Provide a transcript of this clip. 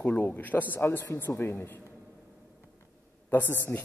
Ökologisch. Das ist alles viel zu wenig. Das ist nicht.